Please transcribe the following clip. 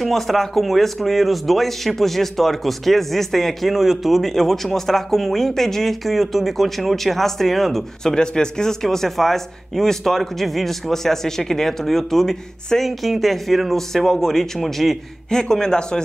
Te mostrar como excluir os dois tipos de históricos que existem aqui no YouTube, eu vou te mostrar como impedir que o YouTube continue te rastreando sobre as pesquisas que você faz e o histórico de vídeos que você assiste aqui dentro do YouTube, sem que interfira no seu algoritmo de recomendações.